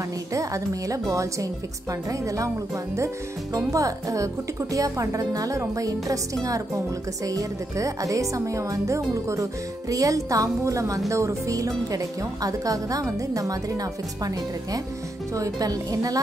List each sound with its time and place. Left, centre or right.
0.3 s speech: right